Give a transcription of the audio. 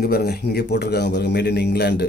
இங்கே பாருங்கள், இங்கே போட்டிருக்காங்க பாருங்கள், மேட் இன் இங்கிலாந்து.